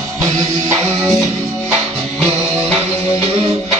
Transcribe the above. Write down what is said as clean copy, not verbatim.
(no speech)